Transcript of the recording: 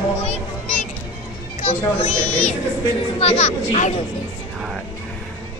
こいくてかっこいい車があるんです。はい。